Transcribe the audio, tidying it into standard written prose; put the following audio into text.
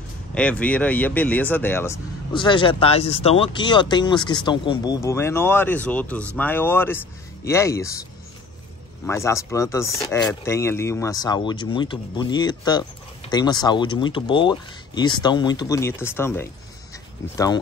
É ver aí a beleza delas. Os vegetais estão aqui, ó, tem umas que estão com bulbo menores, outros maiores, e é isso. Mas as plantas têm ali uma saúde muito bonita, tem uma saúde muito boa e estão muito bonitas também. Então